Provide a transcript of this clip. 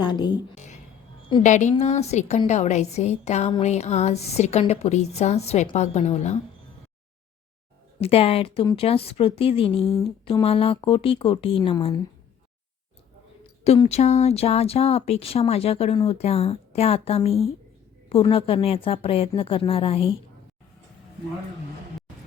आली. डॅडींना श्रीखंड आवडायचे, त्यामुळे आज श्रीखंडपुरीचा स्वयंपाक बनवला. डॅड, तुमच्या स्मृतिदिनी तुम्हाला कोटी कोटी नमन. तुमच्या ज्या ज्या अपेक्षा माझ्याकडून होत्या, त्या आता मी पूर्ण करण्याचा प्रयत्न करणार आहे.